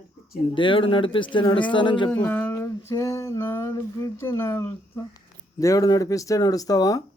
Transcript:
దేవుడు నడిపిస్తే నడుస్తానని చెప్పు. నడిపిస్తే నడుస్తా. దేవుడు నడిపిస్తే నడుస్తావా?